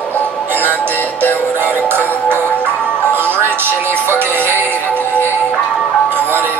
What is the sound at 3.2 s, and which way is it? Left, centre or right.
Music, right.